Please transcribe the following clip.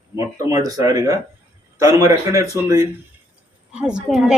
మొట్టమొదటిసారిగా తను మరి ఎక్కడ నేర్చుకుంది? హస్బెండ్.